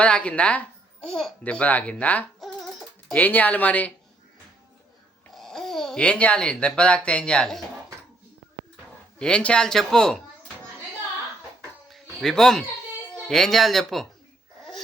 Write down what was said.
తాకిందా? దెబ్బ తాకిందా? ఏం చేయాలి మరి? ఏం చేయాలి? దెబ్బ తాకితే ఏం చేయాలి? ఏం చేయాలి చెప్పు విభుం, ఏం చేయాలి చెప్పు.